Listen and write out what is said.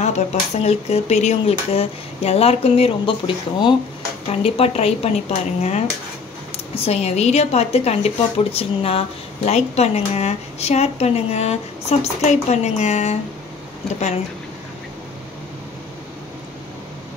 அப்புறம் பசங்களுக்கு, பெரியவங்களுக்கு எல்லாருக்குமே ரொம்ப பிடிக்கும். கண்டிப்பாக ட்ரை பண்ணி பாருங்கள். ஸோ என் வீடியோ பார்த்து கண்டிப்பாக பிடிச்சிருந்தா லைக் பண்ணுங்கள், ஷேர் பண்ணுங்கள், சப்ஸ்கிரைப் பண்ணுங்கள். இந்த பாருங்கள்.